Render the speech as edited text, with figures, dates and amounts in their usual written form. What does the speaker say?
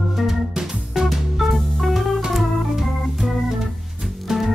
(no speech)